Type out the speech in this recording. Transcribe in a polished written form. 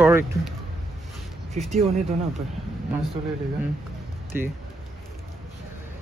और एक 50 होने दो ना, पर 500 ले लेगा। ठीक है।